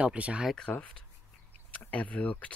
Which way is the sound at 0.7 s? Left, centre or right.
Left.